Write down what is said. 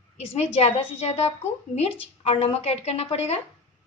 इसमें ज़्यादा से ज़्यादा आपको मिर्च और नमक ऐड करना पड़ेगा।